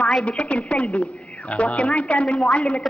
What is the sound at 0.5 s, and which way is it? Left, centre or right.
A woman's voice, left.